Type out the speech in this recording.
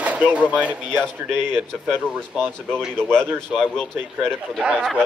Bill reminded me yesterday it's a federal responsibility, the weather, so I will take credit for the nice weather.